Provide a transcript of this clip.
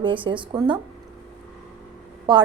వేసేసుకుందాం.